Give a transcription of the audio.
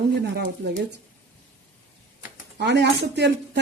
घेणार आहोत लगेच. आणि असं तेल.